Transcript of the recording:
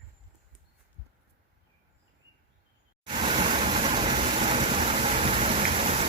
(no speech)